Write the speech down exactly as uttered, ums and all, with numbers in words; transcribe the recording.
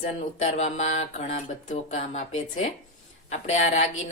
વજન ઉતારવામાં ઘણા બધો કામ આપે છે. આપણે આ રાગીના.